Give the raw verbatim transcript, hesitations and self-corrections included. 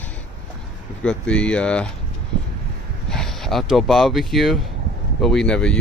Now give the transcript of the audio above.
We've got the uh, outdoor barbecue, but we never use.